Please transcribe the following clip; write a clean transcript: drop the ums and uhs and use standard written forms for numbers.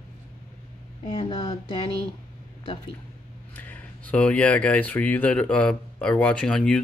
And Danny Duffy. So yeah, guys, for you that are watching on YouTube.